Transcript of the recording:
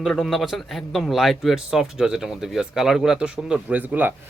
সুন্দর ওড়না পাচ্ছেন, একদম light weight soft জর্জেটের মধ্যে ভিউয়ার্স। কালারগুলো এত সুন্দর, ড্রেসগুলো।